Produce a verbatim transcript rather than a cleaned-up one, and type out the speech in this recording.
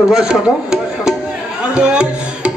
বয়স কত? আমার বয়স।